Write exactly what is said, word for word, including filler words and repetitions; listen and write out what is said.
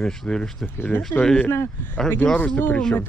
Или что? Или что? Я даже не Или... знаю, А каким словом Беларусь-то при чем? это.